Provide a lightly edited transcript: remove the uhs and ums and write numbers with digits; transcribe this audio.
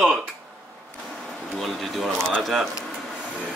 You want to just do it on my laptop? Yeah.